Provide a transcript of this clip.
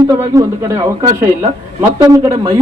ಒಂದು ಕಡೆ ಅವಕಾಶ ಇಲ್ಲ, ಮತ್ತೊಂದು ಕಡೆ.